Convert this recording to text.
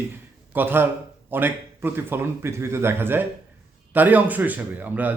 কথার অনেক প্রতিফলন পৃথিবীতে দেখা যায়। তারই অংশ হিসেবে আমরা।